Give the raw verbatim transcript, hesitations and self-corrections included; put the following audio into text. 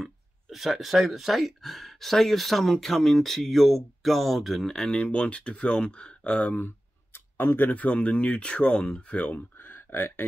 So, say, say, say if someone come into your garden and then wanted to film, um, I'm gonna film the new Tron film, uh,